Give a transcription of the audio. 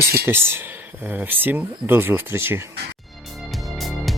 Підписуйтесь. Всім до зустрічі.